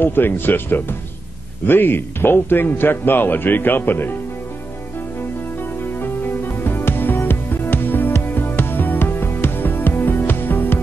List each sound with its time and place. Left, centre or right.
0.0 s a man's voice: left
5.9 s music: left